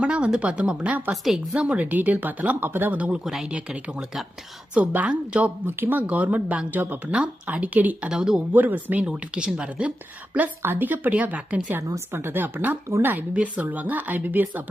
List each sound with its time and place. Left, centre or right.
0.0 s speech: centre
1.1 s a woman's voice: centre
1.5 s speech: centre
3.2 s a woman's voice: centre
3.5 s speech: centre
4.9 s speech: right
8.1 s speech: centre
8.5 s speech: right
9.0 s speech: centre
10.6 s speech: right
11.8 s speech: right
12.1 s speech: right
13.3 s speech: right